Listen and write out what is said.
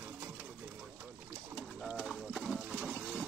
Bismillahir Rahmanir Rahim.